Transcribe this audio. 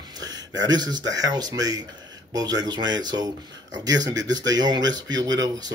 Now, this is the house-made Bojangles Ranch, so I'm guessing that this their own recipe or whatever. So